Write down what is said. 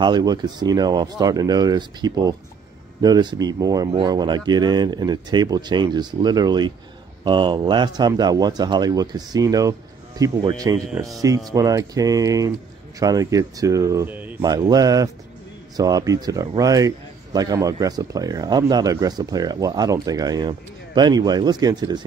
Hollywood Casino, I'm starting to notice people noticing me more and more when I get in, and the table changes. Literally, last time that I went to Hollywood Casino, people were changing their seats when I came, trying to get to my left, so I'll be to the right, like I'm an aggressive player. I'm not an aggressive player. Well, I don't think I am. But anyway, let's get into this.